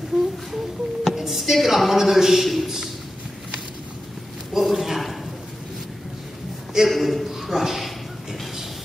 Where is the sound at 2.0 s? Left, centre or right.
Centre.